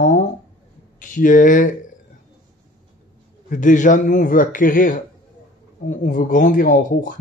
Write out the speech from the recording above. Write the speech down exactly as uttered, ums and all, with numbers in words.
Qui est déjà, nous, on veut acquérir, on, on veut grandir en.